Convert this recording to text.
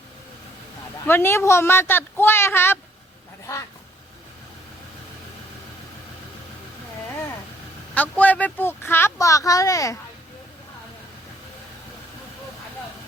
วันนี้ผมมาตัดกล้วยครับ เอากล้วยไปปลูกครับบอกเขาเลย